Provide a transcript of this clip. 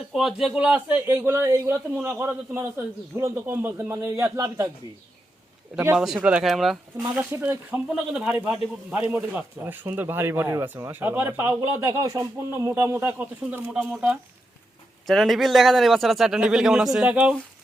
Cross যেগুলো আছে এইগুলাতে মনে করো যে তোমার হচ্ছে ঝুলন্ত কম্বল, মানে ইয়াত লাভই থাকবে। এটা মাজার শেপটা দেখাই আমরা। মাজার শেপটা সম্পূর্ণ কিন্তু ভারী ভারী ভারী মোটের বাচ্চা। অনেক সুন্দর ভারী বডির বাচ্চা, মাশাআল্লাহ। তারপরে পাগুলা দেখাও সম্পূর্ণ মোটা মোটা, কত সুন্দর মোটা মোটা। চারটা নিপিল দেখা যায় এই বাচ্চারা, চারটা নিপিল কেমন আছে? দেখাও।